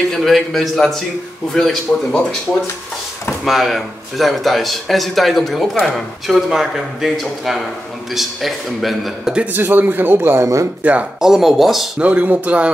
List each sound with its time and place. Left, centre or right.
0.1 s a man's voice: centre
3.4 s a man's voice: centre
9.5 s a man's voice: right
10.4 s speech: right
10.8 s speech: right
11.1 s a man's voice: centre
12.0 s speech: right